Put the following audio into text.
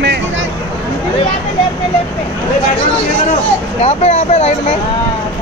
यहाँ पे राइट में।